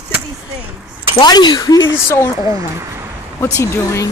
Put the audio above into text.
To these things. Why do you? He's so, oh my. What's he doing?